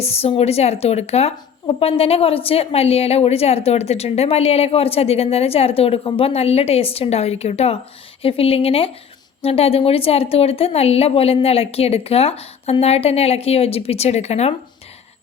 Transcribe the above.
കൂടി ചേർത്ത് കൊടുക്കുക. ഒപ്പം തന്നെ കുറച്ച് മല്ലിയില കൂടി ചേർത്ത് കൊടുത്തിട്ടുണ്ട്. മല്ലിയിലയൊക്കെ കുറച്ചധികം തന്നെ ചേർത്ത് കൊടുക്കുമ്പോൾ നല്ല ടേസ്റ്റ് ഉണ്ടായിരിക്കും കേട്ടോ ഈ ഫില്ലിങ്ങിന്. എന്നിട്ട് അതും കൂടി ചേർത്ത് കൊടുത്ത് നല്ല പോലെ ഒന്ന് ഇളക്കിയെടുക്കുക. നന്നായിട്ട് തന്നെ ഇളക്കി യോജിപ്പിച്ചെടുക്കണം.